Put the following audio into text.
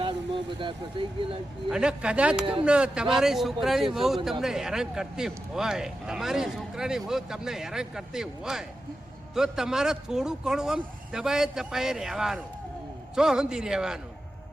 બધા ફસાઈ ગયેલા છીએ. અને કદાચ તમને તમારી છોકરાની રાખવો પડશે સંબંધ વહુ તમને હેરાન કરતી હોય, તમારી છોકરાની વહુ તમને હેરાન કરતી હોય તો તમારે થોડું ઘણું આમ દબાએ તપાએ રહેવાનું, ચો સુધી રહેવાનું.